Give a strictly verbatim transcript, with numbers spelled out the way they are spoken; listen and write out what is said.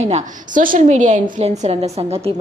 ఆయన social media influencer అన్న సంగతి.